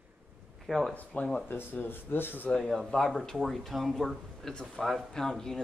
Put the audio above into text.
Okay, I'll explain what this is. This is a vibratory tumbler. It's a 5-pound unit.